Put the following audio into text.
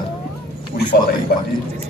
Pushpatai Patil.